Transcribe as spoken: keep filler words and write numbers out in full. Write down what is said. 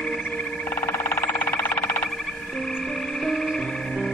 (no speech)